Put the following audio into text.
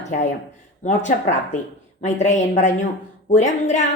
അധ്യായം. മോക്ഷപ്രാപ്തി. മൈത്രേയൻ പറഞ്ഞു: പുരം.